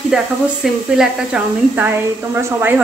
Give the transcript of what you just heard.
কি দেখাবো, সিম্পল একটা চাউমিন, তাই তোমরা সবাই।